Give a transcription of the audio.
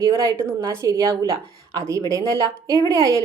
ഗിവറായിട്ട് നിന്നാൽ ശരിയാവൂല. അത് ഇവിടെ നിന്നല്ല, എവിടെയായാലും.